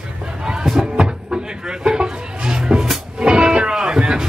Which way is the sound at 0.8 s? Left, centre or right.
Centre.